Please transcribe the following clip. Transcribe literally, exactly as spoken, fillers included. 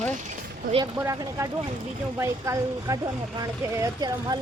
તો એક બોર આખણે કાઢવો અને બીજો ભાઈ કાલ કાઢવાનો, કારણ કે અત્યારે માલ.